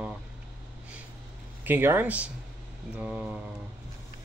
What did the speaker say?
King Arms, da.